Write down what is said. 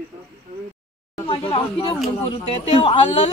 Magela ang pide mungkuru te te alla.